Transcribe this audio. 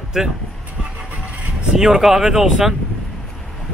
Sinyor kahvede olsan.